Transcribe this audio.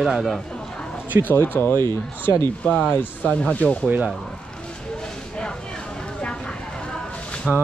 来了，去走一走而已。下礼拜三他就回来了。